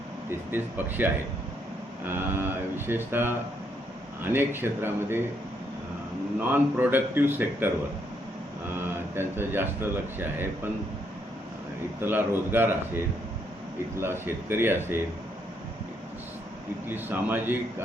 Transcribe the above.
तेच तेच पक्ष आहेत. विशेषतः अनेक क्षेत्रामध्ये नॉन प्रोडक्टिव्ह सेक्टरवर त्यांचं जास्त लक्ष आहे. पण इथला रोजगार असेल, इथला शेतकरी असेल, इथली सामाजिक.